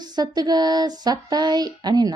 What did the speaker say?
సత్తుగా సత్తాయ్ అని.